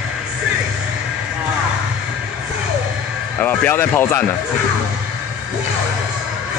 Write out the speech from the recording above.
好吧，不要再抛战了。